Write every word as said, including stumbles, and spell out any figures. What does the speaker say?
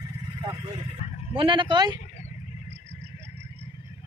Muna na koy.